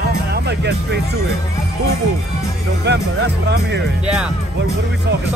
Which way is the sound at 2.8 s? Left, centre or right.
Right.